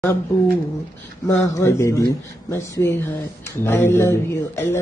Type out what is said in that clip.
My boo, my husband, Hey, baby. My sweetheart. I love you. I love.